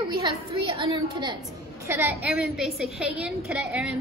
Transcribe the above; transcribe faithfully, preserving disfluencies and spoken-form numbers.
We have three unarmed cadets, Cadet Airman Basic Hagen, Cadet Airman